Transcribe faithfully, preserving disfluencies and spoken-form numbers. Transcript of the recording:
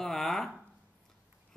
Hả?